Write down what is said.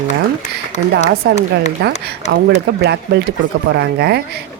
இந்த ஆசான்கள் தான் அவங்களுக்கு பிளாக் பெல்ட் கொடுக்க போகிறாங்க.